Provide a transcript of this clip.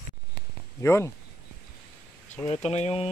Yun. So ito na yung